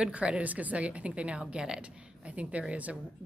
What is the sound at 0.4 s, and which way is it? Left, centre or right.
Speech, right.